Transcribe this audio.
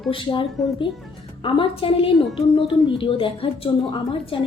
ও share করবে। আমার চ্যানেলে নতুন নতুন ভিডিও দেখার জন্য আমার চ্যানেল।